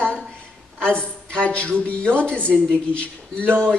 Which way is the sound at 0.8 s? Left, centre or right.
Left.